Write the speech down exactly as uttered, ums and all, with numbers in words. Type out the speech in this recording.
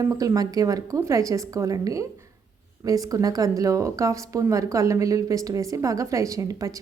ముక్కలు మగ్గే వరకు ఫ్రై చేసుకోవాలండి. వేసుకున్నాక అందులో ఒక హాఫ్ స్పూన్ వరకు అల్లం వెల్లుల్లి పేస్ట్ వేసి బాగా ఫ్రై చేయండి. పచ్చి.